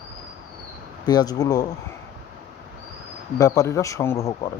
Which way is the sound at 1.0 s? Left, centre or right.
Centre.